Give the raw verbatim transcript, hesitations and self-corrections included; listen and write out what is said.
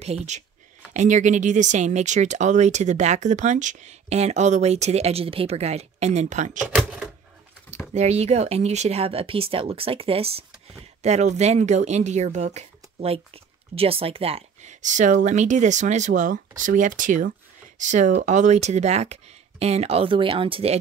Page. And you're gonna do the same. Make sure it's all the way to the back of the punch and all the way to the edge of the paper guide, and then punch. There you go. And you should have a piece that looks like this that'll then go into your book like just like that. So let me do this one as well. So we have two. So all the way to the back and all the way onto the edge.